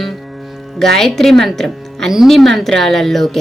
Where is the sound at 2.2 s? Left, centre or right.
Centre.